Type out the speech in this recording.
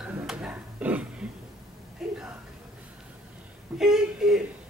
Come look at that. Peacock. He is.